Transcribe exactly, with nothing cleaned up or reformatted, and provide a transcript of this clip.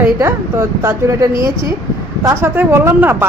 শাড়িটা, তো তার জন্য এটা নিয়েছি। তার সাথে বললাম না।